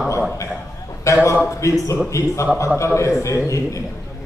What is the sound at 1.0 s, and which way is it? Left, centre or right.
A man's voice, left.